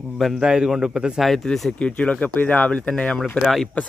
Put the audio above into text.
ബന്ധായതുകൊണ്ട് ഇപ്പോഴത്തെ സാഹചര്യത്തിൽ സെക്യൂരിറ്റികളൊക്കെ ഇപ്പോൾ രാവിലെ തന്നെ നമ്മളിപ്പോൾ ഇപ്പം.